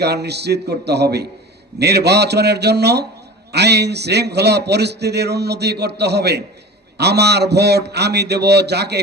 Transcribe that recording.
নিশ্চিত করতে হবে। নির্বাচনের জন্য আইন শৃঙ্খলা পরিস্থিতির উন্নতি করতে হবে। আমার ভোট আমি দেব, যাকে।